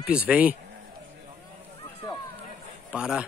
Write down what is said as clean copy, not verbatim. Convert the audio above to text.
Vem para.